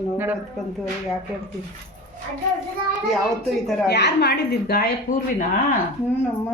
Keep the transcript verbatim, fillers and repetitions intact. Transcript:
ನೋವು ಬಂತು, ಯಾಕೆ ಹೇಳ್ತೀನಿ, ಯಾವತ್ತೂ ಈ ಥರ. ಯಾರು ಮಾಡಿದ್ದಿದ್ ಗಾಯ? ಪೂರ್ವಿನಾ? ಹ್ಞೂ, ನಮ್ಮ.